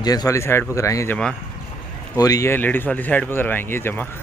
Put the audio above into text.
Gents वाली side पर कराएंगे जमा और ये लेडीज़ वाली साइड पर करवाएंगे जमा।